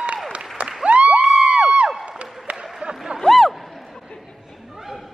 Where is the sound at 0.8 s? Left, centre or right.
Right.